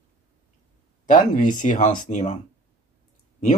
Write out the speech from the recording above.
Then we see Hans Niemann.